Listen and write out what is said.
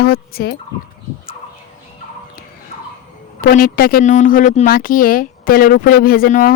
হচ্ছে। পনিরটাকে নুন হলুদ মাখিয়ে তেলের উপরে ভেজে নেওয়া।